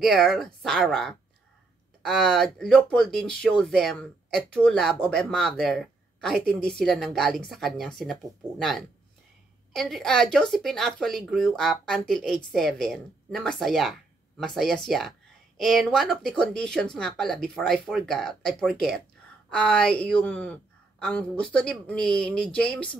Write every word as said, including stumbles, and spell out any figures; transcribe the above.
Girl, Sarah, uh, Leopoldine showed them a true love of a mother kahit hindi sila nanggaling sa kanyang sinapupunan. And uh, Josephine actually grew up until age seven na masaya. Masaya siya. And one of the conditions nga pala, before I forgot, I forget, ay yung ang gusto ni, ni, ni James.